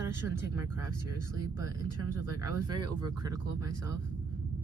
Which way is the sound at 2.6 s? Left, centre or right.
Centre.